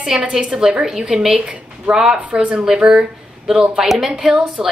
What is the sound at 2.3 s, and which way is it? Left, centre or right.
Speech, right.